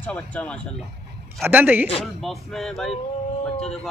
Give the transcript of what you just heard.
अच्छा बच्चा माशाल्लाह। अदंत है ये? फुल बफ में है भाई बच्चा देखो।